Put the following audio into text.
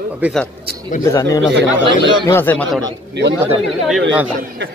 ಅಪ್ಪಿ ಸರ್, ಬನ್ನಿ ಸರ್, ನೀವು ಇನ್ನೊಂದ್ಸರಿ ಮಾತಾಡಿ, ನೀವು ಒಂದ್ಸರಿ ಮಾತಾಡಿ. ಹಾಂ ಸರ್.